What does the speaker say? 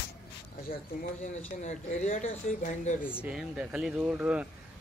ଆଚ୍ଛା, ତୁମର ଯେନ୍ ଅଛେ ଏରିଆଟା ସେଇ ଭାଇନ୍ଦର। ସେମ୍ଟା, ଖାଲି ରୋଡ଼ର।